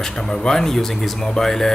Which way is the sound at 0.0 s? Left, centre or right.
Centre.